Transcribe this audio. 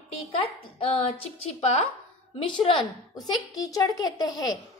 मिट्टी का चिपचिपा मिश्रण, उसे कीचड़ कहते हैं।